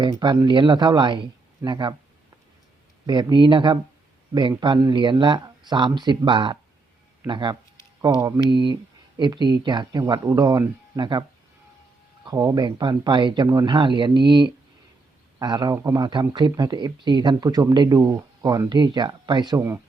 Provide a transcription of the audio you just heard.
แบ่งปันเหรียญละเท่าไหร่นะครับ แบบนี้นะครับ แบ่งปันเหรียญละ 30 บาทนะครับ ก็มี FC จากจังหวัดอุดรนะครับ ขอแบ่งปันไปจำนวน 5 เหรียญนี้ เราก็มาทำคลิปให้ FC ท่านผู้ชมได้ดูก่อนที่จะไปส่ง